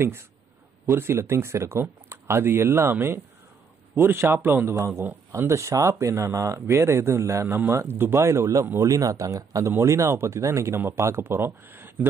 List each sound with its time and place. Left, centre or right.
0.8 s a man's voice: right